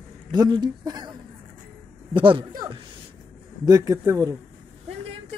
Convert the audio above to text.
ଧର, ଧର, ଦେଖ କେତେ ବରଫ।